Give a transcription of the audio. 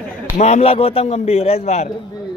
मामला गौतम गंभीर है इस बार।